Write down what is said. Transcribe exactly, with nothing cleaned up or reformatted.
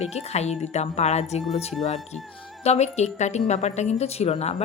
ডেকে খাইয়ে দিতাম, পাড়ার যেগুলো ছিল আর কি। তবে কেক কাটিং ব্যাপারটা কিন্তু ছিল না।